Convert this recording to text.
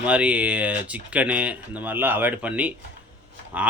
மாதிரி சிக்கனு இந்த மாதிரிலாம் அவாய்ட் பண்ணி.